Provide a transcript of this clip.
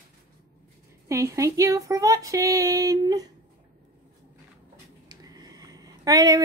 Say thank you for watching. Alright, everyone.